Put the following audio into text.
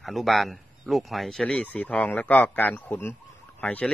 อนุบาลลูกหอยเชอรี่สีทอง แล้วก็การขุนหอยเชอ